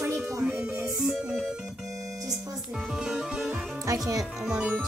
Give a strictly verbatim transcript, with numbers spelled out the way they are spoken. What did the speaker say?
Funny part in this. Just pause the video. I can't. I'm on YouTube.